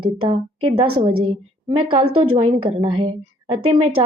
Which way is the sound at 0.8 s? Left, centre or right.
Right.